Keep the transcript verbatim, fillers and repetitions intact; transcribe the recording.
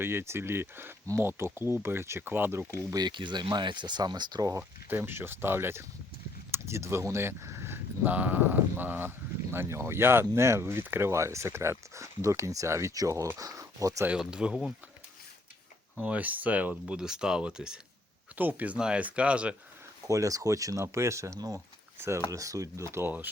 Є цілі мотоклуби чи квадроклуби, які займаються саме строго тим, що ставлять ті двигуни на, на, на нього. Я не відкриваю секрет до кінця, від чого оцей от двигун. Ось це от буде ставитись. Хто впізнає, скаже, Коля схоче, напише. Ну, це вже суть до того,